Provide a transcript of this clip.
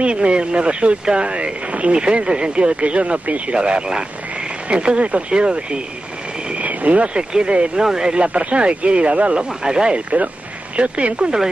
Mí me resulta indiferente en el sentido de que yo no pienso ir a verla. Entonces considero que si no se quiere, no, la persona que quiere ir a verlo, bueno, allá él, pero yo estoy en contra de los